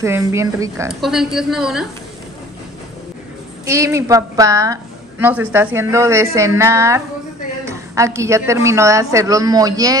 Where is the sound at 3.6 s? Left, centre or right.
Centre.